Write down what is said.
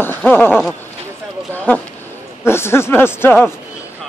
This is messed up.